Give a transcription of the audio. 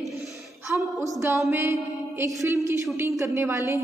हम उस गांव में एक फ़िल्म की शूटिंग करने वाले।